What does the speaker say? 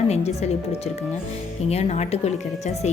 நெஞ்சு சளி பிடிச்சிருக்குங்க. எங்கேயோ நாட்டுக்கோழி கிடைச்சா.